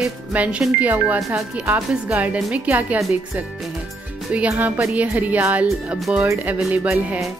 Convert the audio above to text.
Mention किया हुआ था कि आप इस गार्डन में क्या क्या देख सकते हैं। तो यहाँ पर ये हरियाल बर्ड अवेलेबल है।